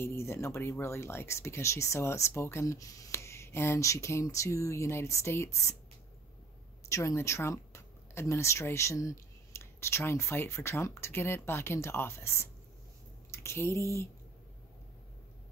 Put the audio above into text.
That nobody really likes because she's so outspoken. And she came to United States during the Trump administration to try and fight for Trump to get it back into office. Katie.